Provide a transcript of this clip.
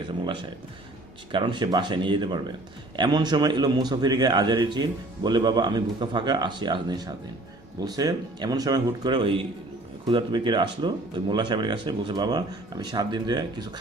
গেছে মোল্লা সাহেব, কারণ সে বাসায় নিয়ে যেতে পারবে। এমন সময় এলো মুসাফির গায়ে আজারি চিন, বলে বাবা আমি ভুকা ফাঁকা আসি আজ নেই 7 দিন। বলছে এমন সময় হুট করে ওই ক্ষুধার্ত ব্যক্তিরা আসলো ওই মোল্লা সাহেবের কাছে, বলছে বাবা আমি 7 দিন ধরে কিছু